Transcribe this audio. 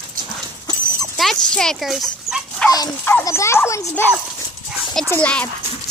That's Checkers. And the black one's back. It's a lab.